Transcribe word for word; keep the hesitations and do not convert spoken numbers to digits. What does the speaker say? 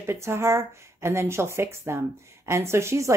it to her, and then she'll fix them. And so she's like,